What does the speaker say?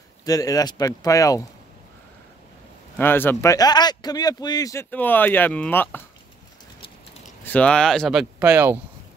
Did it to this big pile. That is a big... Come here please. Oh, you mutt. So that is a big pile.